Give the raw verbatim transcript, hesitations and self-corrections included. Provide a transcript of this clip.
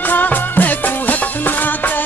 मैकूं हथ ना।